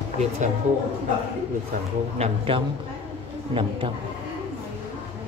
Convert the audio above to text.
Việt Phàm Phu, Việt Phàm Phu nằm trong.